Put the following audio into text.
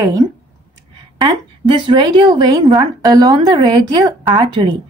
Vein, and this radial vein run along the radial artery.